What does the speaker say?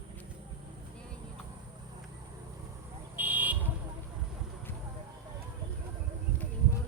எங்கள் ஊர்.